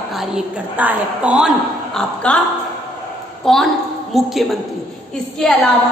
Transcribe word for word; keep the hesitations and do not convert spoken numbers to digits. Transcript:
कार्य करता है। कौन? आपका कौन? मुख्यमंत्री। इसके अलावा।